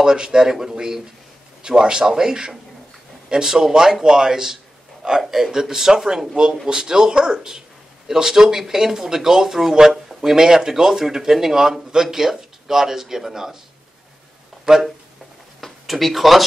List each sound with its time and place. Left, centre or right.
0.0 s speech: centre
14.6 s a sound: centre
15.9 s speech: centre